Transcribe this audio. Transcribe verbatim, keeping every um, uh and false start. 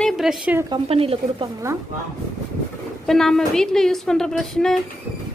Brush கம்பெனியில் கொடுப்பாங்களா? இப்போ நாம் வீட்டில் யூஸ் பண்ணுற ப்ரஷ்ஷுன்னு.